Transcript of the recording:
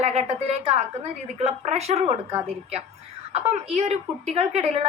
കാലഘട്ടത്തിലേക്ക് ആക്കുന്ന രീതിക്കുള്ള പ്രഷർ കൊടുക്കാതിരിക്കുക. അപ്പം ഈ ഒരു കുട്ടികൾക്കിടയിലുള്ള